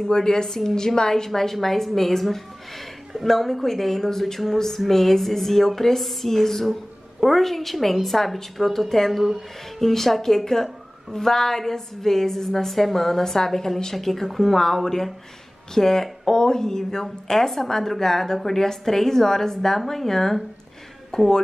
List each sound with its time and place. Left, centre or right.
0.0 s a woman's voice: left
16.3 s a woman's voice: left